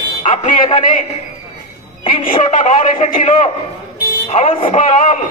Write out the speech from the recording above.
আপনি এখানে 300টা ঘর এসেছিল, house for all.